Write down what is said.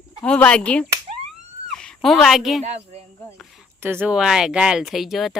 હું વાગ્યું, હું વાગ્યું? તો જો આ ગાયલ થઈ ગયો.